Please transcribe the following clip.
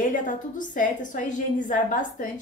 Tá tudo certo, é só higienizar bastante.